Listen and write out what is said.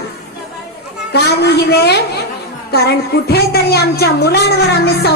का ही वेळ? कारण कुठेतरी आमच्या मुलांवर आम्ही.